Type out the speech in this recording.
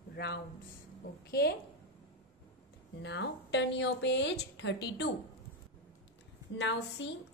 Rounds. Okay. Now turn your page 32. Now see,